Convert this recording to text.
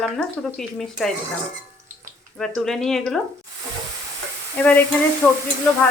না, শুধু কিশমিশটাই দিলাম। এবার তুলে নিয়ে এগুলো। এবার এখানে সবজিগুলো।